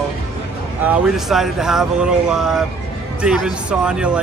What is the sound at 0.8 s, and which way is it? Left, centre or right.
Speech, centre.